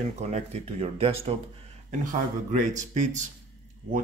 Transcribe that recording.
Connect it to your desktop and have a great speeds.